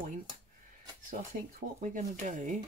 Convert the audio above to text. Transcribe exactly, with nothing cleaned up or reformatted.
Point. So I think what we're gonna do